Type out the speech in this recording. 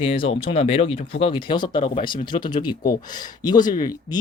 대해서 엄청난 매력이 좀 부각이 되었었다라고 말씀을 드렸던 적이 있고, 이것을